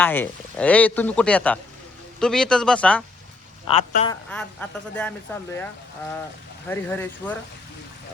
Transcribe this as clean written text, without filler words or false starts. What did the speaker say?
आहे. ए, तुम्ही कुठे येता? तुम्ही इथंच बसा. आता सध्या आम्ही चाललोय हरिहरेश्वर.